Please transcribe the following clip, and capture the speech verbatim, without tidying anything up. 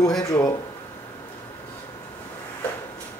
해줘.